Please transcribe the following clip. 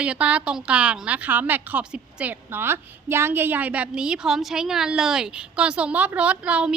โยต้าตรงกลางนะคะแม็กขอบ 17 เนาะยางใหญ่ ๆ แบบนี้พร้อมใช้งานเลย ก่อนส่งมอบรถเรามี